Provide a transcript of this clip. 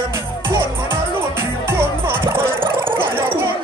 Gunman alone, gunman friend. Fire gun.